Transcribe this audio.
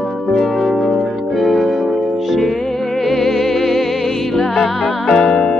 Sheila.